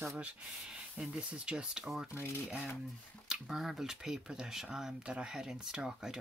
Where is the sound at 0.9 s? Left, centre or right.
Centre.